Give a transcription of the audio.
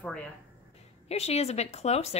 For you. Here she is a bit closer.